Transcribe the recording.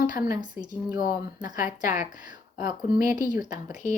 ทำหนังสือยินยอมนะคะ จาก คุณแม่ที่อยู่ต่างประเทศ